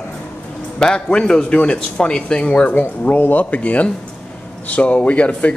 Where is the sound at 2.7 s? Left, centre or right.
Left.